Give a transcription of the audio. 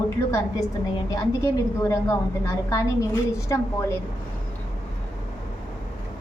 డౌట్లు కనిపిస్తున్నాయండి. అందుకే మీకు దూరంగా ఉంటున్నారు. కానీ మీ మీద ఇష్టం పోలేదు.